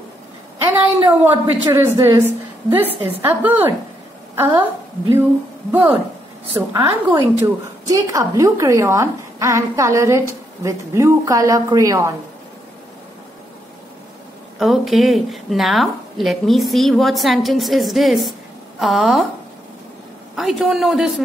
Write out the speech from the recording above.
And I know what picture is this. This is a bird, a blue bird. So I'm going to take a blue crayon and color it with blue color crayon. Okay, now let me see what sentence is this. I don't know this.